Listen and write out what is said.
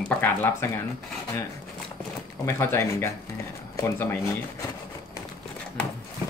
ประกาศรับซะงั้นนะฮะ ก็ไม่เข้าใจเหมือนกันนะฮะคนสมัยนี้